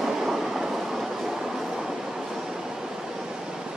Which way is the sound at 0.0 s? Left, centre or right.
Centre.